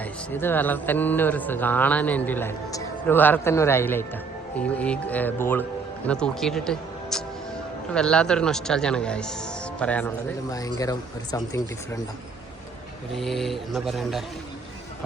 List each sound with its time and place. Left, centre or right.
0.0 s speech: centre
13.1 s speech: centre